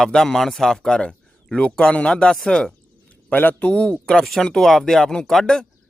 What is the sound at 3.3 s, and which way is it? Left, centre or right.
Speech, left.